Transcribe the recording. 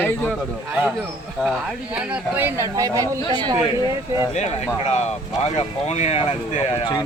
ఇక్కడ బాగా పవన్ కళ్యాణ్ అంతే.